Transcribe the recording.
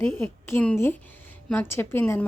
ఎక్కింది, మాకు చెప్పింది అనమాట.